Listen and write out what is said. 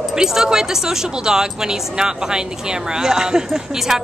But he's still quite the sociable dog when he's not behind the camera. Yeah. He's happy.